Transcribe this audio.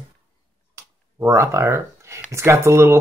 Right there. It's got the little